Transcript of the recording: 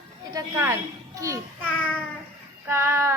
এটা কার? কি? কার?